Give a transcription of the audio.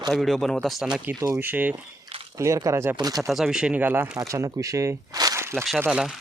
Video बनवत असताना की तो विषय क्लिअर करायचा आहे, पण खताचा विषय निघाला, अचानक विषय लक्षात आला.